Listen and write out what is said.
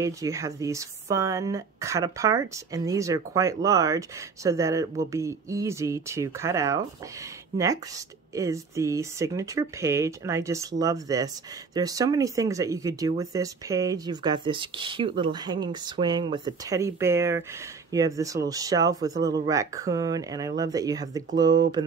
You have these fun cut-aparts, and these are quite large so that it will be easy to cut out. Next is the signature page, and I just love this. There's so many things that you could do with this page. You've got this cute little hanging swing with a teddy bear. You have this little shelf with a little raccoon, and I love that you have the globe and